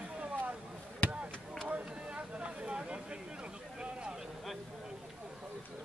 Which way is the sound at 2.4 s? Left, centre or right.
Right.